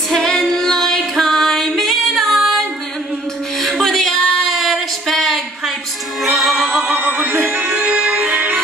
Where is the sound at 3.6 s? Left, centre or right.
Centre.